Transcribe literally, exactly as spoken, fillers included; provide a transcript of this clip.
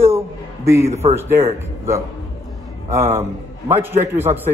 Will be the first Derek, though. Um, my trajectory is not to say